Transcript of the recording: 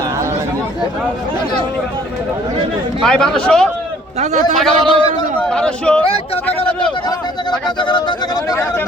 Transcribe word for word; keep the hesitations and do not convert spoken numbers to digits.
ভাই বারোশো বারোশো।